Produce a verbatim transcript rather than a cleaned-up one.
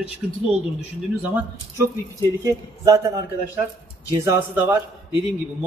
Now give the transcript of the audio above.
Çıkıntılı olduğunu düşündüğünüz zaman çok büyük bir tehlike. Zaten arkadaşlar cezası da var. Dediğim gibi.